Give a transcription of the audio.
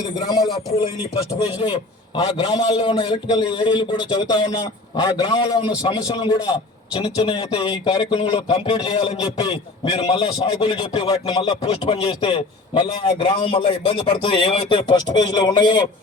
గ్రామాలు అప్రూవల్ అయినాయి first phase లో. ఆ గ్రామాల్లో ఉన్న ఎలక్ట్రికల్ ఏరియాలు కూడా చెబుతా ఉన్నా, ఆ గ్రామాల్లో ఉన్న సమస్యలను కూడా చిన్న చిన్న అయితే ఈ కార్యక్రమంలో కంప్లీట్ చేయాలని చెప్పి మీరు మళ్ళా సాకులు చెప్పి వాటిని మళ్ళా పోస్ట్ పోన్ చేస్తే మళ్ళా ఆ గ్రామం మళ్ళీ ఇబ్బంది పడుతుంది. ఏమైతే ఫస్ట్ పేజ్ లో ఉన్నాయో.